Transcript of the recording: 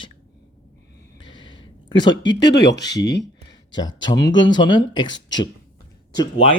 그래서 이때도 역시 자, 점근선은 X축, 즉 Y